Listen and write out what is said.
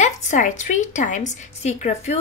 Left side 3 times, seek refuge.